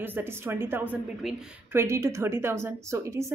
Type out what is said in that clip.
That is 20,000, between 20 to 30,000. So it is